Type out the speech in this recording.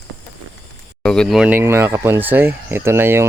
So, good morning mga kapunsoy. Ito na yung